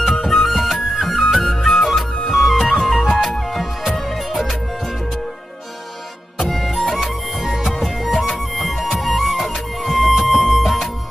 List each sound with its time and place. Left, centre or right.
0.0 s music: centre
6.4 s music: centre